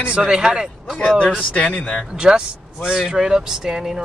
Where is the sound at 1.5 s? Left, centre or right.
Left.